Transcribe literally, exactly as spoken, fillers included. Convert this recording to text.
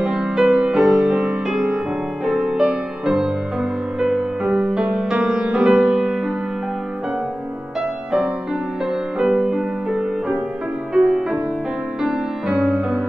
(no speech)